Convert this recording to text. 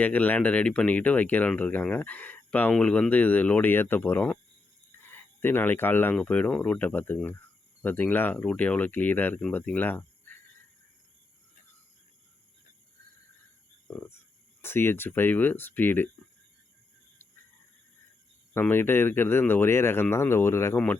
Acre லேண்டை ready பண்ணிக்கிட்டு வைக்கிறோன்னு இருக்காங்க. இப்போ அவங்களுக்கு வந்து இது லோடு ஏற்ற போகிறோம். இது நாளைக்கு காலைல அங்கே போயிடும். ரூட்டை பார்த்துக்குங்க. பார்த்தீங்களா ரூட் எவ்வளோ க்ளியராக இருக்குதுன்னு பார்த்தீங்களா? CH5 speed. நம்மக்கிட்ட இருக்கிறது இந்த ஒரே ரகம் தான். இந்த ஒரு ரகம் மட்டும்.